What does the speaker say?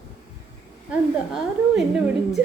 എന്താ ആരോ എന്നെ വിളിച്ചു.